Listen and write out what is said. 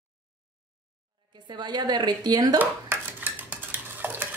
Para que se vaya derritiendo.